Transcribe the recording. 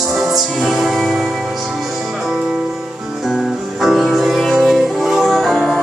Tears.